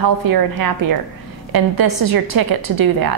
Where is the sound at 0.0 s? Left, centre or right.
Right.